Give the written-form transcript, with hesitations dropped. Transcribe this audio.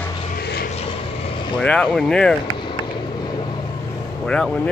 Well, that one there.